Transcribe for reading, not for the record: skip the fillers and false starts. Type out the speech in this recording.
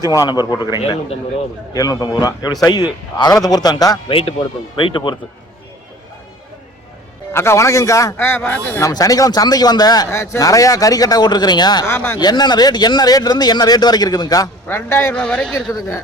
3ஆம் நம்பர் போட்டுருக்கீங்களே. 750 ரூபா. 750 ரூபா. எப்படி சைஸ் அகலத்தை பொறுத்தாங்கக்கா? வெயிட் பொறுத்து. வெயிட்டை பொறுத்து. அக்கா வணக்கங்கக்கா. நம்ம சனிக்கிழமை சந்தைக்கு வந்தேன், நிறைய கறிக்கட்டை போட்டுருக்கிறீங்க. என்னென்ன ரேட், என்ன ரேட் இருந்து என்ன ரேட் வரைக்கும் இருக்குதுங்கக்கா? 2000 ரூபாய் வரைக்கும் இருக்குதுங்க.